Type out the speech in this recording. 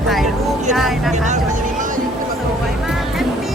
ถ่ายรูปได้นะคะจุดนี้สวยมาก happy.